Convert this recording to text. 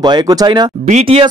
भएको छैन। BTS।